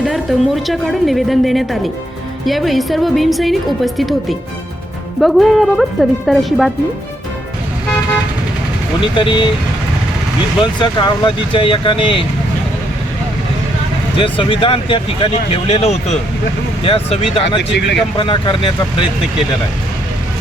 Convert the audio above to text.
निषेधार्थ मोर्चा काढून निवेदन देण्यात आले. यावेळी सर्व भीमसैनिक उपस्थित होते. बघूया याबाबत सविस्तर अशी बातमी. कोणीतरी विध्वंसक अवलादीच्या एकाने जे संविधान त्या ठिकाणी ठेवलेलं होतं, त्या संविधानाची विटंबना करण्याचा प्रयत्न केलेला आहे.